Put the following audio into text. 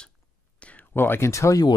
Well, I can tell you what